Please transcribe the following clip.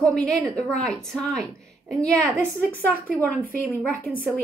Coming in at the right time. And yeah, this is exactly what I'm feeling. Reconciliation.